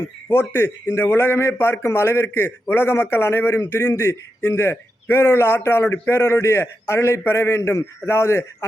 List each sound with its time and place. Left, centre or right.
0.3 s a man's voice: left